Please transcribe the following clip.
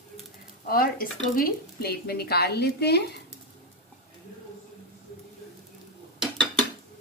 और इसको भी प्लेट में निकाल लेते हैं।